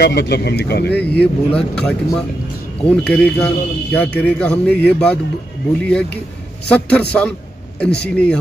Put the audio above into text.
क्या मतलब हम निकालें? हमने ये बोला खात्मा कौन करेगा, क्या करेगा। हमने ये बात बोली है कि 70 साल एनसी ने यहाँ।